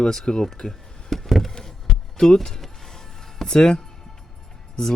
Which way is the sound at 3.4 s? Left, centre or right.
Left.